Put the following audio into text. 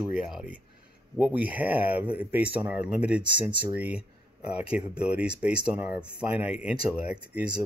Reality. What we have, based on our limited sensory capabilities, based on our finite intellect, is a